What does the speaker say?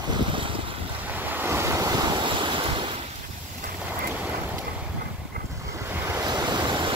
(no speech)